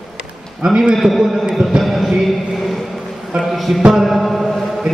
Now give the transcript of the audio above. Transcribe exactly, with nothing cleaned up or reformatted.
A mí me tocó en aquellos años, sí, participar.